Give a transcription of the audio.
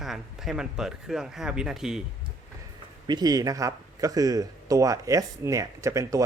การให้มันเปิดเครื่อง 5 วินาที วิธีนะครับก็คือตัว S เนี่ยจะเป็นตัว